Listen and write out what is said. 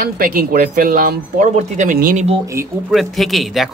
Unpacking করে ফেললাম। পরবর্তীতে আমি নিয়ে নিব এই উপরের থেকেই। দেখো।